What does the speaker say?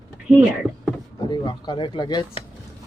Paired. अरे वा, connect लगेच.